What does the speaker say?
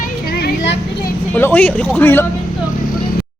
Wala, uy, di ko kumilak.